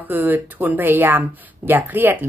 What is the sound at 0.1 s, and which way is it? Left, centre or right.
Speech, right.